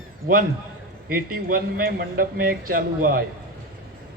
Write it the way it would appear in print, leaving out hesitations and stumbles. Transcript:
81 में मंडप में एक चालू हुआ है।